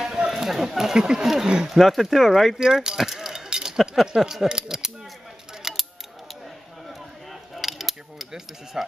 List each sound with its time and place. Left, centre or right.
0.0 s a sound: centre
0.9 s speech: centre
1.7 s speech: centre
2.6 s keys jangling: centre
3.8 s speech: centre
5.6 s a sound: centre
7.5 s mechanisms: centre